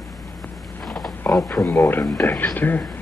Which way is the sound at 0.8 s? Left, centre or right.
Centre.